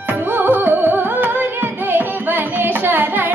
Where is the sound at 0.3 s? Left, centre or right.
Right.